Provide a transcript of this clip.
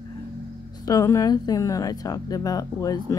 So another thing that I talked about was